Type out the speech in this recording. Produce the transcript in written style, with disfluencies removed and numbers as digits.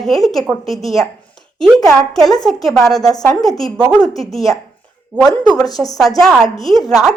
ಹೇಳಿಕೆ ಕೊಟ್ಟಿದ್ದೀಯ. ಈಗ ಕೆಲಸಕ್ಕೆ ಬಾರದ ಸಂಗತಿ ಬೊಗಳುತ್ತಿದ್ದೀಯ. ಒಂದು ವರ್ಷ ಸಜಾ ಆಗಿ.